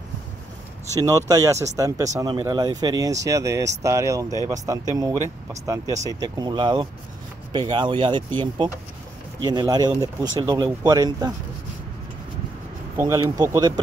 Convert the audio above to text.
Si nota, ya se está empezando a mirar la diferencia de esta área donde hay bastante mugre, bastante aceite acumulado, pegado ya de tiempo, y en el área donde puse el W40, póngale un poco de presión.